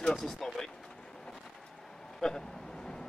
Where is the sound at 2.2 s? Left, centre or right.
Centre.